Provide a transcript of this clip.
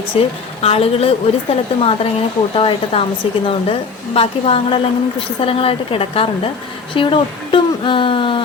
ആളുകൾ ഒരു സ്ഥലത്ത് മാത്രം ഇങ്ങനെ കൂട്ടമായിട്ട് താമസിക്കുന്നതുകൊണ്ട് ബാക്കി ഭാഗങ്ങളെല്ലാം ഇങ്ങനെ കൃഷി സ്ഥലങ്ങളായിട്ട് കിടക്കാറുണ്ട്. പക്ഷേ ഇവിടെ ഒട്ടും